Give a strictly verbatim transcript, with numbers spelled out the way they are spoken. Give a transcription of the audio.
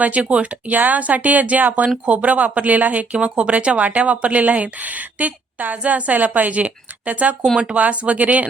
गोष्ट, यासाठी जे आपण खोबरं वापरलेलं आहे किंवा खोबऱ्याच्या वाट्या वापरलेल्या आहेत ते ताजं असायला पाहिजे, त्याचा कुमटवास वगैरे.